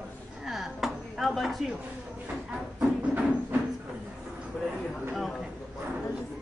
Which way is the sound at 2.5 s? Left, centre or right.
Centre.